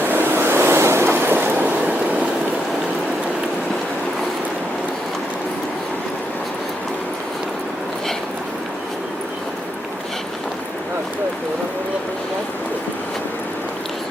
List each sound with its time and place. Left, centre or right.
0.0 s vehicle: right